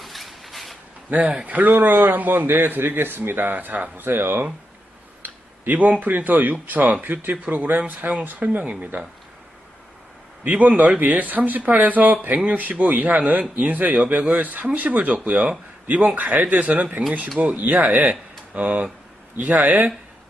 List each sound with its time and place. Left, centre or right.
0.0 s a sound: centre
1.1 s speech: right
3.9 s speech: right
5.2 s a sound: right
6.0 s speech: right
10.4 s speech: right